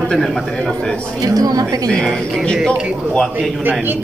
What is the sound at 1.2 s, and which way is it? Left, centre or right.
Speech, right.